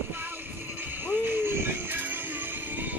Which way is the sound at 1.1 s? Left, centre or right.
Right.